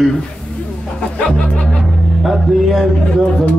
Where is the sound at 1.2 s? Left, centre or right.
Left.